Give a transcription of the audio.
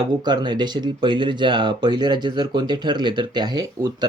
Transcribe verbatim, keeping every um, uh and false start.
लागू करणारे देशातील पहिले ज्या पहिले राज्य जर कोणते ठरले तर ते आहे उत्तर.